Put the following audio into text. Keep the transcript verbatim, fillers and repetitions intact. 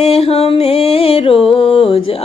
हमें रोज।